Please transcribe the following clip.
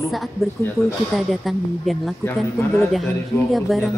Saat berkumpul kita datangi dan lakukan penggeledahan hingga barang.